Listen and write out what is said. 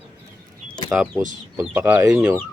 Tapos pagpakain nyo,